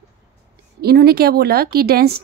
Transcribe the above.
इन्होंने क्या बोला कि